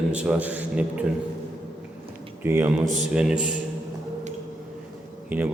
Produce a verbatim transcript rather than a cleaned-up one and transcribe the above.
Var. Neptün, Dünyamız, Venüs. Yine.